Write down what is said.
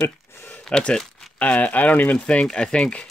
That's it. I don't even think, I think.